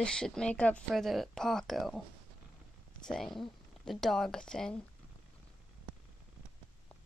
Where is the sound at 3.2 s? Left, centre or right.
Centre.